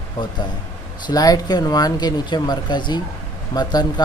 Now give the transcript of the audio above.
होता है। स्लाइड के उन्वान के नीचे मरकज़ी मतन का।